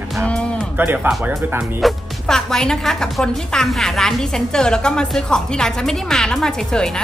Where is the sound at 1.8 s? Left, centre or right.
Centre.